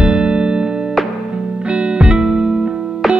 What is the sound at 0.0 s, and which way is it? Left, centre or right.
Music, right.